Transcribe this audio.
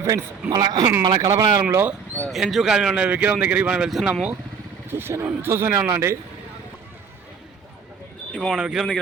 Friends, మన కడప నగరంలో NGO కాలనీలో ఉన్న విగ్రహం దగ్గరికి మనం వెళ్తున్నాము. చూస్తూనే ఉండండి. ఇప్పుడు మన విగ్రహం దగ్గర.